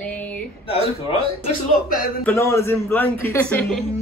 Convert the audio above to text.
No, it looks alright. Looks a lot better than bananas in blankets and